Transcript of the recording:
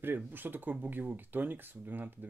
Что такое буги-вуги? Тоника, субдоминанта, доминанта.